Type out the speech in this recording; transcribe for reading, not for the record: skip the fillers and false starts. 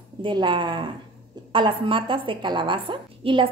a las matas de calabaza y las